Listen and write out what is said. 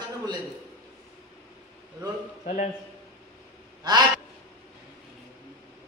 ବୁଲେଇବି। Roll. Silence.